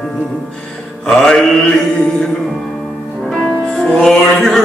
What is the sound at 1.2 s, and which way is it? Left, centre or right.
Mantra, centre.